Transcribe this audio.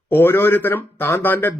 ഓരോരുത്തരും താൻ താന്റെ.